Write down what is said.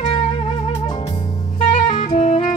(no speech)